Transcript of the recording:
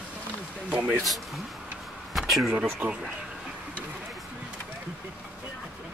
Pomysł ciężarówkowy.